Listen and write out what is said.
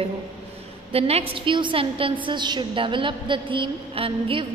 हो। The next few sentences should develop the theme and give